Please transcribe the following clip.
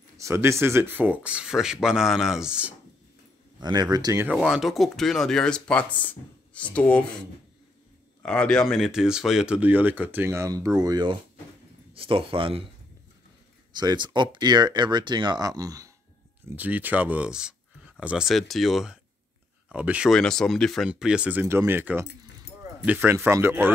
So this is it, folks. Fresh bananas and everything. If you want to cook too, you know, there is pots, stove, all the amenities for you to do your little thing and brew your stuff. And so it's up here, everything happen. G Travels. As I said to you, I'll be showing you some different places in Jamaica, different from the